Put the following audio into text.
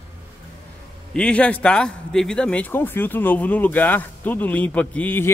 E já está devidamente com o filtro novo no lugar, tudo limpo aqui.